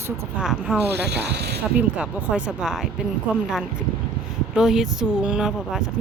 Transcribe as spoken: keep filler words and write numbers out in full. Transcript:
สุขภาพเฮาแล้วก็สาวพิมพ์ก็บ่ค่อยสบายเป็นความดัน โลหิตสูงเนาะเพราะว่าสาวพิม